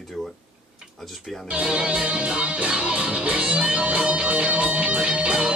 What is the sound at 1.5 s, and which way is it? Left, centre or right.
Music, right.